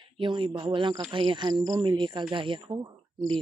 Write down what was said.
Yung iba walang kakayahan bumili kagaya ko. Hindi.